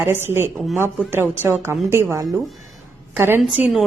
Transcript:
అరస్లే ఉమాపుత్ర ఉత్సవ కమిటీ వాళ్ళు కరెన్సీ.